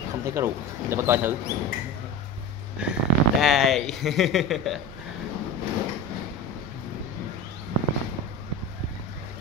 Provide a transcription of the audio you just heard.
Không thấy cái ruột, để mà coi thử. Đây.